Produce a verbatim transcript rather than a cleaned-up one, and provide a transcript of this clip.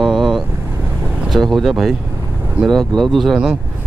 चलो हो जा भाई, मेरा ग्लव दूसरा है ना।